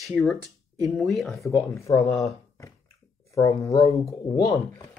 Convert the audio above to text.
Chirrut Imwe, I've forgotten from Rogue One.